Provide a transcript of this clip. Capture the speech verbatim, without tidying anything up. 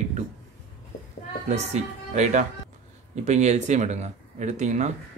Two plus C, ரைட்டா? இப்போ இங்கே எல்சிஎம் எடுங்க. எடுத்தீங்கன்னா.